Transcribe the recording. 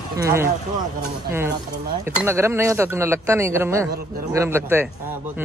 काला तो गर्म होता है, काला करना है। इतना गर्म नहीं होता, तुमने लगता नहीं गर्म है? गर्म लगता है। हाँ, बहुत।